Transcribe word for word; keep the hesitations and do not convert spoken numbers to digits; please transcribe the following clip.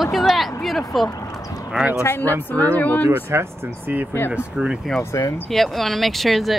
Look at that, beautiful. All right, let's run through and we'll do a test and see if we yep. need to screw anything else in. Yep, we want to make sure that